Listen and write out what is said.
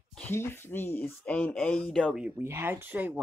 Keith Lee is in AEW. We had Jay.